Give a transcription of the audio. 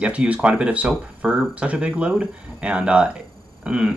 You have to use quite a bit of soap for such a big load, and